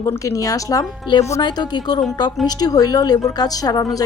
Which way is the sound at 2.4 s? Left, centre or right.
Left.